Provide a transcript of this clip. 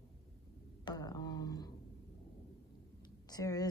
But there